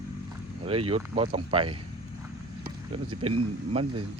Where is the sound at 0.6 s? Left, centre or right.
Centre.